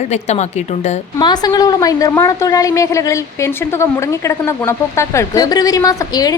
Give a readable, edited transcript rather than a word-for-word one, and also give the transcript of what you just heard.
വ്യക്തമാക്കിയിട്ടുണ്ട്. മാസങ്ങളോളമായി നിർമ്മാണ തൊഴിലാളി മേഖലകളിൽ പെൻഷൻ തുക മുടങ്ങിക്കിടക്കുന്ന ഗുണഭോക്താക്കൾക്ക് ഫെബ്രുവരി മാസം 7-ന്.